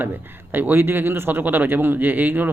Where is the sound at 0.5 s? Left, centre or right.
Right.